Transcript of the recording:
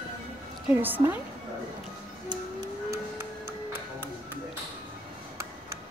Can you smile?